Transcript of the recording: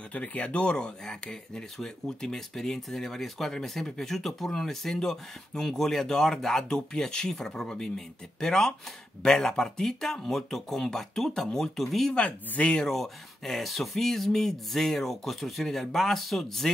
Giocatore che adoro, anche nelle sue ultime esperienze nelle varie squadre mi è sempre piaciuto, pur non essendo un goleador da doppia cifra probabilmente. Però bella partita, molto combattuta, molto viva, zero sofismi, zero costruzioni dal basso,